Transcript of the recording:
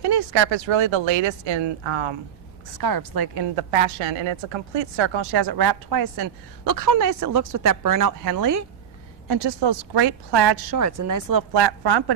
Finnie scarf is really the latest in scarves, like in the fashion, and it's a complete circle. She has it wrapped twice, and look how nice it looks with that burnout Henley and just those great plaid shorts, a nice little flat front, but